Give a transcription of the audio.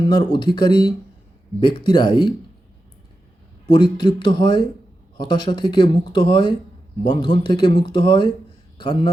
অধিকারী ব্যক্তিরাই পরিতৃপ্ত হয়, হতাশা থেকে মুক্ত হয়, বন্ধন থেকে মুক্ত হয়, কান্নার।